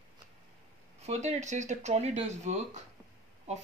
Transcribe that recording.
Further, it says the trolley does work of